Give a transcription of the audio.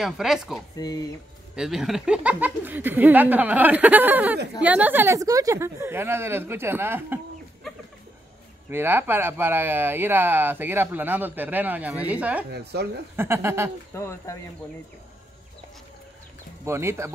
Bien fresco. Sí. Es bien fresco. Quítatelo mejor. Ya no se le escucha. Ya no se le escucha nada. Mira, para ir a seguir aplanando el terreno, doña Melissa, ¿eh? En el sol, ¿no? Todo está bien bonito. Bonita.